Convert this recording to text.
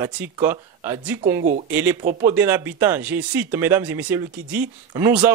Du Congo. Et les propos d'un habitant, je cite, mesdames et messieurs, lui qui dit: nous